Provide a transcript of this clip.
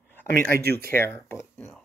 I mean, I do care, but, you know.